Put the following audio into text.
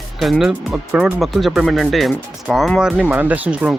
కానీ ఇక్కడ భక్తులు చెప్పడం ఏంటంటే స్వామివారిని మనం దర్శించుకోవడం.